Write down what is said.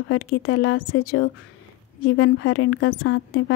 की तलाश है जो जीवन भर इनका साथ निभाए।